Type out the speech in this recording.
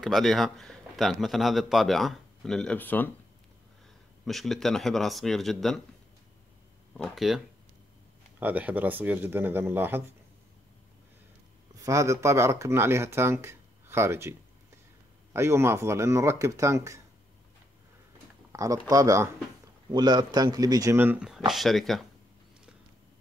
عليها tank. مثلا هذه الطابعة من الإبسون، مشكلتها انه حبرها صغير جدا. okay، هذا حبرها صغير جدا إذا بنلاحظ. فهذه الطابعة ركبنا عليها tank خارجي. أيهما أفضل، انه نركب tank على الطابعة ولا ال tank اللي بيجي من الشركة؟